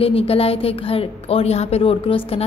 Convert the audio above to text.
निकल आए थे घर और यहाँ पे रोड क्रॉस करना।